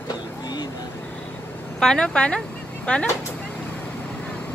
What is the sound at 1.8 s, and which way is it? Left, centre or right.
Speech, centre.